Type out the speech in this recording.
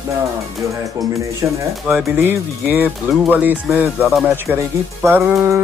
जो है कॉम्बिनेशन है। तो I believe ये ब्लू वाली इसमें ज़्यादा मैच करेगी, पर।